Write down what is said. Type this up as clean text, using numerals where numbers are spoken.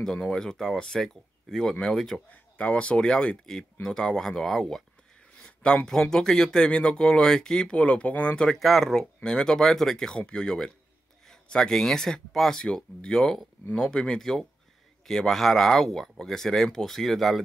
No, eso estaba seco. Digo, mejor dicho, estaba soleado y no estaba bajando agua. Tan pronto que yo esté viendo con los equipos, lo pongo dentro del carro, me meto para adentro y que rompió llover. O sea que en ese espacio Dios no permitió que bajara agua, porque sería imposible darle.